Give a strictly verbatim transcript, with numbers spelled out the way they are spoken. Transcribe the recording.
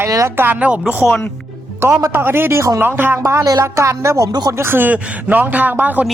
เลยละกันนะผมทุกคน ก็มาต่อกันที่ดีของน้องทางบ้านเลยละกันนะผมทุกคนก็คือน้องทางบ้านคนนี้